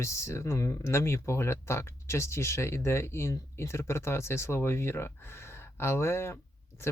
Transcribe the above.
Ось, ну, на мій погляд, так, частіше йде інтерпретація слова "віра". Але це